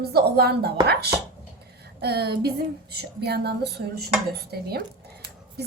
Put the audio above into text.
Olan da var. Bizim şu, bir yandan da soyuluşunu göstereyim.